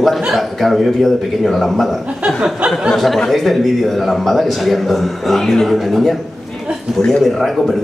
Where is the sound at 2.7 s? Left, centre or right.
Centre.